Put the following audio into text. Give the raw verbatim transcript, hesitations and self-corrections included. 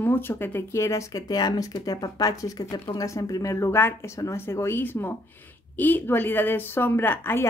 Mucho que te quieras, que te ames, que te apapaches, que te pongas en primer lugar. Eso no es egoísmo. Y dualidad de sombra, hay